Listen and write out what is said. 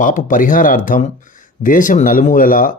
పాప పరిహారార్థం దేశం నలుమూలలా.